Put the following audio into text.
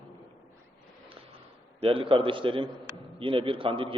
Değerli kardeşlerim, yine bir kandil